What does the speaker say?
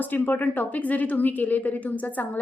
Most important topic जरी तुम्ही केले तरी तुमचा चांगला.